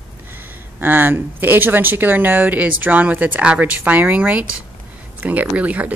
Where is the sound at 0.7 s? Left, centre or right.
Right.